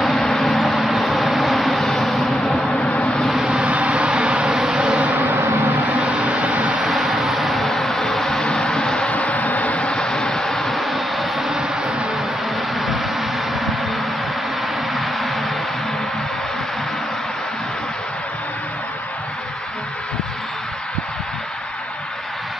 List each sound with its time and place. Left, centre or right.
0.2 s vehicle: centre
2.8 s vehicle: left
3.3 s vehicle: centre
3.7 s vehicle: right
4.1 s a sound: centre
5.9 s vehicle: right
6.9 s vehicle: centre; by 9.9 s left
9.9 s vehicle: centre
10.4 s a sound: centre
12.7 s vehicle: centre
15.0 s vehicle: centre